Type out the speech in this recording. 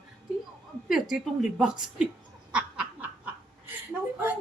Di, pwede itong libak sa No.